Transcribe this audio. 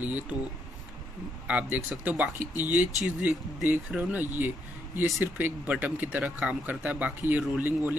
लिए, तो आप देख सकते हो। बाकी ये चीज़ देख रहे हो ना, ये सिर्फ एक बटन की तरह काम करता है। बाकी ये रोलिंग वोलिंग।